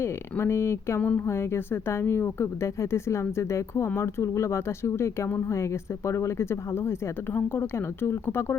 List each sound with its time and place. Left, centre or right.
0.0 s speech: left
3.8 s a woman's voice: left